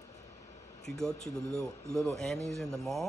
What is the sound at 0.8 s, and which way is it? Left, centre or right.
Speech, centre.